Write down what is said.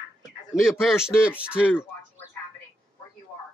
I need a pair of snips, too. Watching what's happening where you are.